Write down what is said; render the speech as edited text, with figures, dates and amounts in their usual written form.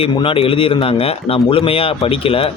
முன்னாடி எழுதியிருந்தாங்க. நான் முழுமையாக படிக்கலை.